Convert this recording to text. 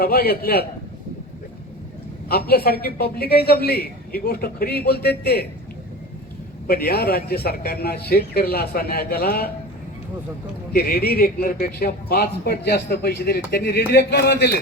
सभा घेतल्यात, आपल्यासारखी पब्लिकही जमली, ही गोष्ट खरी बोलते ते. पण या राज्य सरकारनं शेतकऱ्याला असा न्याय दिला की रेडी रेकनरपेक्षा 5 पट जास्त पैसे दिले त्यांनी, रेडी रेकनरला दिले.